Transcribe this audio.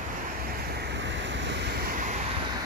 (no speech)